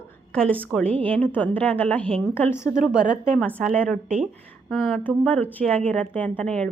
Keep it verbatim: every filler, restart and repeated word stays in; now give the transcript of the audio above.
ಕಲಿಸ್ಕೊಳ್ಳಿ, ಏನು ತೊಂದರೆ ಆಗಲ್ಲ. ಹೆಂಗೆ ಕಲಸಿದ್ರೂ ಬರುತ್ತೆ ಮಸಾಲೆ ರೊಟ್ಟಿ, ತುಂಬ ರುಚಿಯಾಗಿರುತ್ತೆ ಅಂತಲೇ ಹೇಳ್ಬೋದು.